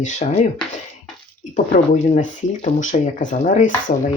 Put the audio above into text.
Мішаю і попробую на сіль, тому що я казала, рис солить.